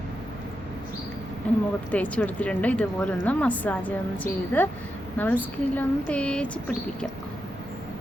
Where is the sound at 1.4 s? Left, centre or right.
Centre.